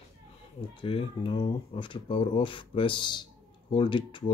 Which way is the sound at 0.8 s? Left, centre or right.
Centre.